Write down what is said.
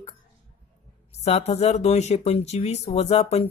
7225 वजा.